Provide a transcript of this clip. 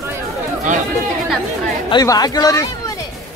അത് ബാക്കിയുള്ളവര്.